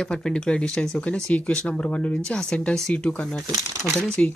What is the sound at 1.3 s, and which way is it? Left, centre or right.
Speech, left.